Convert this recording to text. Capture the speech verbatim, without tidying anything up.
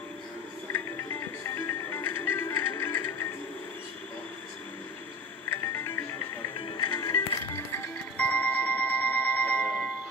And the fact that it was